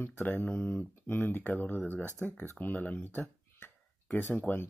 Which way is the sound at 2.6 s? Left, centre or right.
Left.